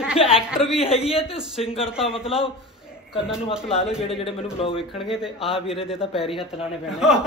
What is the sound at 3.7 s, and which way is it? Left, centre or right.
Speech, centre.